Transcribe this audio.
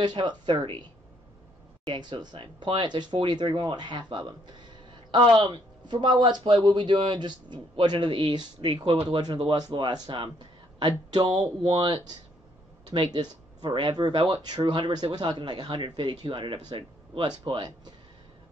How about 30? Gang's still the same. Plants, there's 43, we want half of them. For my Let's Play, we'll be doing just Legend of the East, the equivalent to Legend of the West the last time. I don't want to make this forever. If I want true 100%, we're talking like 150, 200 episode Let's Play.